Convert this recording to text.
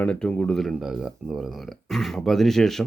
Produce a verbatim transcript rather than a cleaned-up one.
ഏറ്റവും കൂടുതൽ ഉണ്ടാകുക എന്ന് പറയുന്ന പോലെ. അപ്പോൾ അതിനുശേഷം.